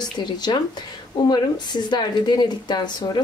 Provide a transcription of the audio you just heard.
Göstereceğim. Umarım sizler de denedikten sonra